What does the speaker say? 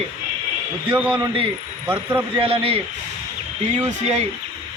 ఉద్యోగం నుండి బర్తరఫ్ చేయాలని టీయూసీఐ.